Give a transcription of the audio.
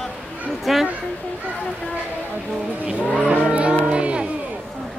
ゆうちゃん。